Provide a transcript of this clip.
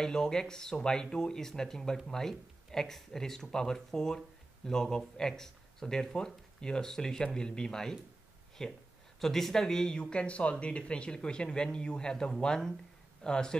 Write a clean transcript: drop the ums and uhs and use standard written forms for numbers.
Log x. So y2 is nothing but my x raised to power 4 log of x. So therefore your solution will be my here. So this is the way you can solve the differential equation when you have the one solution.